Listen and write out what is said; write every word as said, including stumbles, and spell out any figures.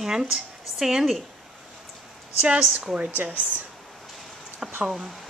Aunt Sandy. Just gorgeous. A poem.